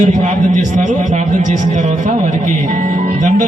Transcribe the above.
ప్రార్థన చేస్తారు. ప్రార్థన చేసిన తర్వాత వారికి దండలు.